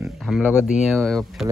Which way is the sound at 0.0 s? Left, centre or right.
Centre.